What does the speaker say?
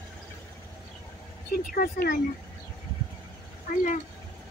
Şunu çıkarsana anne. Anne.